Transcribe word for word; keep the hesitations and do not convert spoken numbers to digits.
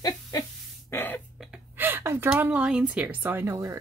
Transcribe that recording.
I've drawn lines here, so I know where